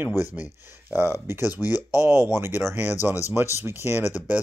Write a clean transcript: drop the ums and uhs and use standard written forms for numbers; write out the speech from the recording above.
With me, because we all want to get our hands on as much as we can at the best.